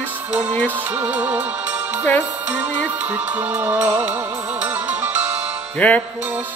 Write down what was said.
Της φωνής σου δεν θυμήθηκα και.